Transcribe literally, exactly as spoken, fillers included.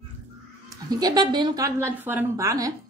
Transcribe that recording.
Fiquei bebendo, cara, do lado de fora no bar, né?